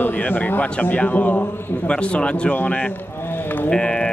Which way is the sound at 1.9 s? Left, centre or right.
Left.